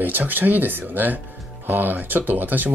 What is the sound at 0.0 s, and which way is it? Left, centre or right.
Speech, right.